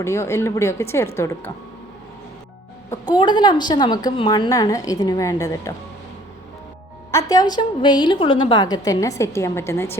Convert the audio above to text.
പൊടിയോ എല്ലുപൊടിയോ ഒക്കെ ചേർത്ത് കൊടുക്കാം. കൂടുതൽ അംശം നമുക്ക് മണ്ണാണ് ഇതിന് വേണ്ടത് കേട്ടോ. അത്യാവശ്യം വെയിൽ കൊള്ളുന്ന ഭാഗത്ത് തന്നെ സെറ്റ് ചെയ്യാൻ പറ്റുന്ന.